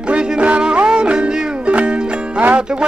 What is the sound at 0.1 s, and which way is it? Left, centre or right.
Music, right.